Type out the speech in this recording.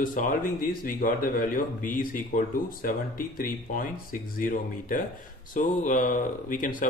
So solving this, we got the value of B is equal to 73.60 meter. So we can